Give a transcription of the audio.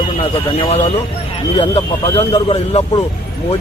నాకు ధన్యవాదాలు. మీ అందరు ప్రజలందరూ కూడా ఎల్లప్పుడూ మోదీ.